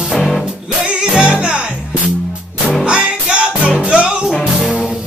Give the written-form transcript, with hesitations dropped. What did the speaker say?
Late at night, I ain't got no dough.